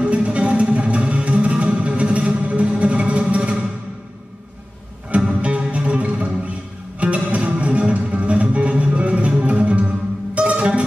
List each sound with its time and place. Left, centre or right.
0.0 s music: right
5.3 s music: right